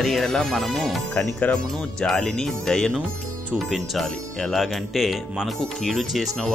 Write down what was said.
ఎడల మనము కనికరమును, జాలిని, దయను చూపించాలి. ఎలాగంటే మనకు కీడు చేసిన.